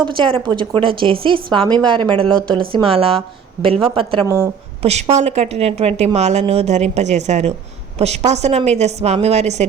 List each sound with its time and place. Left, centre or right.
0.0 s a woman's voice: right